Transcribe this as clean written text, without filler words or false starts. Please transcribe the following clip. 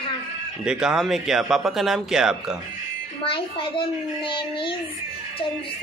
दे कहाँ में क्या? पापा का नाम क्या है आपका? My father name is Chandra.